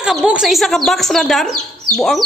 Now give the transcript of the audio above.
Ka box sa isa ka box radar. Buang.